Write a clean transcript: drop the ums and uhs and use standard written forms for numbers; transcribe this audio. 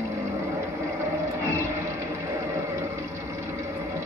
(no speech)